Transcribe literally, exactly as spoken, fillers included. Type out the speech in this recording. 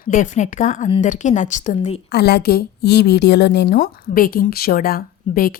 డెఫినెట్గా అందరికీ నచ్చుతుంది. అలాగే ఈ వీడియోలో నేను baking soda, baking